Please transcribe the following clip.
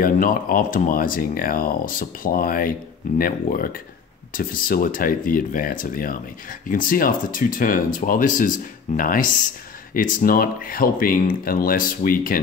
Are not optimizing our supply network to facilitate the advance of the army. You can see after 2 turns, while this is nice, it's not helping unless we can.